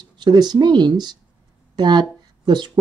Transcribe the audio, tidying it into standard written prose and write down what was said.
So this means that the square